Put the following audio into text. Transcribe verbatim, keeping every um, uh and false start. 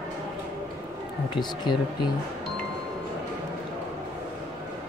Go to security.